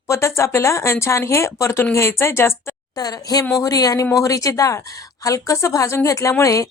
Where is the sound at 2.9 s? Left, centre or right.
Left.